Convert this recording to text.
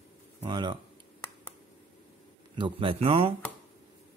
Voilà. Donc maintenant,